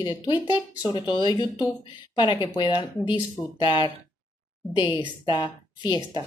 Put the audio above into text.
De Twitter, sobre todo de YouTube, para que puedan disfrutar de esta fiesta.